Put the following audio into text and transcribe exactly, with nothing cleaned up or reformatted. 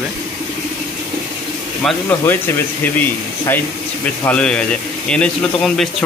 মাছগুলো হয়েছে বেশ হেভি সাইজ, বেশ ভালো হয়ে গেছে। এনেছিল তখন বেশ।